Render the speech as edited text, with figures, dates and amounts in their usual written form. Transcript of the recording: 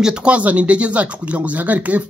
Twazana indege zacu kugira ngo zihagarike.